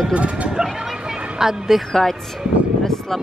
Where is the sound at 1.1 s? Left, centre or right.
Centre.